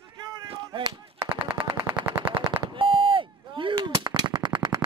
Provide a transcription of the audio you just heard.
Hey. Hey! Huge!